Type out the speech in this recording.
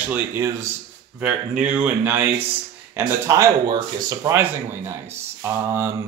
Actually is very new and nice, and the tile work is surprisingly nice.